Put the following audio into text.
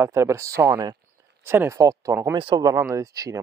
Altre persone se ne fottono, come sto parlando del cinema.